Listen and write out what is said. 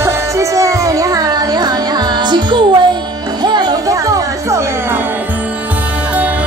谢谢，你好，你好，你好。一句话，彼个人都讲。谢谢。